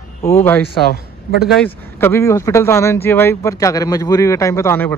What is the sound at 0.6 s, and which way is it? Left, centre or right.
Speech, left.